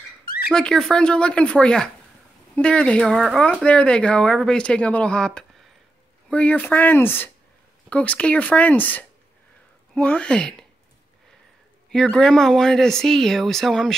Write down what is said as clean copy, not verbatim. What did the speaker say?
Look, your friends are looking for you. There they are. Oh, there they go. Everybody's taking a little hop. Where are your friends? Go get your friends. What? Your grandma wanted to see you, so I'm